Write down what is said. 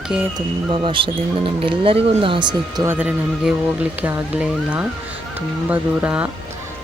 ತುಂಬ ವರ್ಷದಿಂದ ನಮಗೆಲ್ಲರಿಗೂ ಒಂದು ಆಸೆ ಇತ್ತು, ಆದರೆ ನಮಗೆ ಹೋಗಲಿಕ್ಕೆ ಆಗಲೇ ಇಲ್ಲ, ತುಂಬ ದೂರ.